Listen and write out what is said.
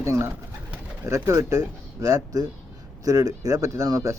பார்த்தீங்கன்னா ரெக்கை வெட்டு, வேத்து, திருடு, இதை பற்றி தான் நம்ம பேச.